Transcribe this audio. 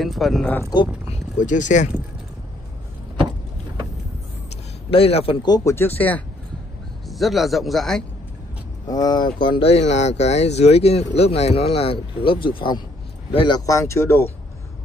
Đến phần cốp của chiếc xe. Đây là phần cốp của chiếc xe, rất là rộng rãi. Còn đây là cái dưới cái lớp này nó là lớp dự phòng. Đây là khoang chứa đồ.